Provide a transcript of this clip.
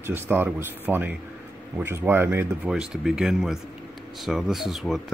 Just thought it was funny, which is why I made the voice to begin with. So this is what